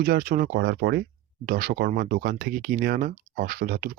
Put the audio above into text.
পূজা অর্চনা করার পরে দশকর্মার দোকান থেকে কিনে আনা অষ্টধাতুর।